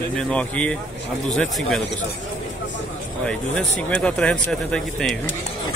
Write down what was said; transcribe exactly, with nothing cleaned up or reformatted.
Menor aqui a duzentos e cinquenta, pessoal. Olha aí, duzentos e cinquenta a trezentos e setenta aqui tem, viu?